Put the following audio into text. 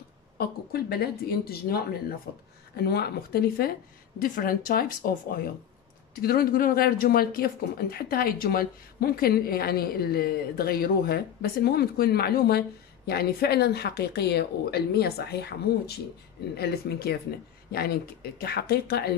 اكو كل بلد ينتج نوع من النفط، أنواع مختلفة، different types of oil. تقدرون تقولون غير جمل، كيفكم انت، حتى هاي الجمل ممكن يعني تغيروها، بس المهم تكون المعلومة يعني فعلا حقيقية وعلمية صحيحة، مو شيء نألف من كيفنا، يعني كحقيقة.